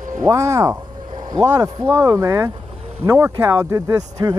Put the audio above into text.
Wow, a lot of flow, man. NorCal did this to